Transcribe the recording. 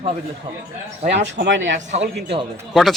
সব এগুলো সব। ভাই, আমার সময় নেই, আর ছাগল কিনতে হবে। কটা?